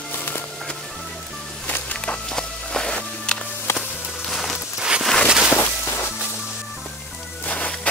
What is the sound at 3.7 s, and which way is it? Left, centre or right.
Music, left.